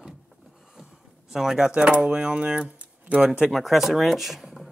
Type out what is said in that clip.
So I got that all the way on there. Go ahead and take my crescent wrench.